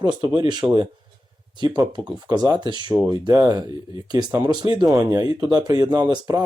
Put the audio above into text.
Просто вирішили, типа, вказати, що йде якесь там розслідування, і туди приєднали справу.